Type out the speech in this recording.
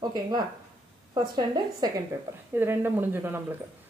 ஓகேங்களா? First and second paper இது ரெண்டும் முடிஞ்சிடும் நம்மளுக்கு.